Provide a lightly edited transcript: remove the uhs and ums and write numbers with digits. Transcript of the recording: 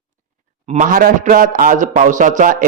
महाराष्ट्रात आज पावसाचा.